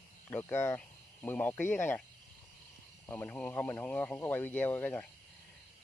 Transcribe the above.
Được 11 kg cả nhà. Mà mình không có quay video cả nhà.